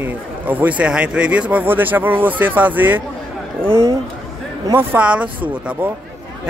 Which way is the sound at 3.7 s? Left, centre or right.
Right.